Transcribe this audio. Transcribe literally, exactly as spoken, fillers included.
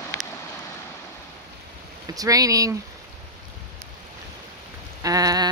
It's raining. Uh,